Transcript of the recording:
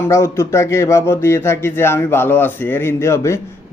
আমরা উত্তরটাকে এভাবে দিয়ে থাকি যে আমি ভালো আছি, এর হিন্দি হবে।